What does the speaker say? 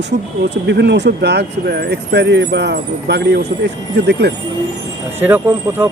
ওষুধ, বিভিন্ন ওষুধ, ড্রাগস এক্সপায়ারি বা বাগড়ি ওষুধ এসব কিছু দেখলেন? সেরকম কোথাও।